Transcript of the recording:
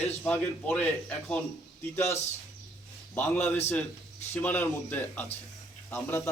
দেশ ভাগের পরে এখন তিতাস বাংলাদেশের সীমানার মধ্যে আছে। আমরা।